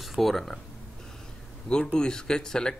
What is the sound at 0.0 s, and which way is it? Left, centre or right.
Speech, centre.